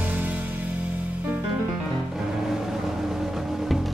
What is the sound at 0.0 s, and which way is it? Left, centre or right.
Music, right.